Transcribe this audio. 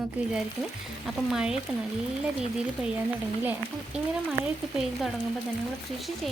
വിചാരിക്കുന്നു. അപ്പം മഴയൊക്കെ നല്ല രീതിയിൽ പെയ്യാൻ തുടങ്ങിയില്ലേ? അപ്പം ഇങ്ങനെ മഴയൊക്കെ പെയ്ത് തുടങ്ങുമ്പോൾ തന്നെ നമ്മൾ കൃഷി.